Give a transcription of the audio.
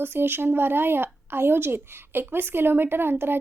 असोसिएशनद्वारा आयोजित 21 किलोमीटर अंतराच्या.